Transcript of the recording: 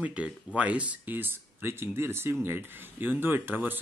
Transmitted voice is reaching the receiving end even though it traverses.